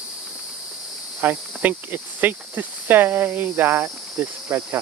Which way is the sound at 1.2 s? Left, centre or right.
Right.